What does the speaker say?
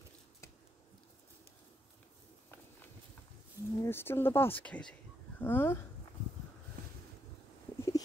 You're still the boss, Katie, huh?